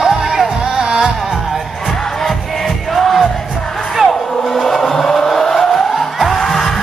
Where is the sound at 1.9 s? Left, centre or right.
Centre.